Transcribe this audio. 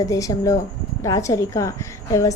భారతదేశంలో రాచరిక వ్యవస్థ.